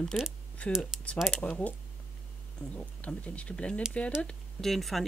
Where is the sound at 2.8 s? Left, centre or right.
Left.